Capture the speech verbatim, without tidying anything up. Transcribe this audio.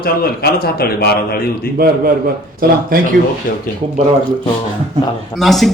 चालू झाली, कालच हाताळली, बारा जाळी होती. बर बर बर चला, thank you. Okay okay. खूप बरं वाटलं. हो हो चालेल. नाशिक.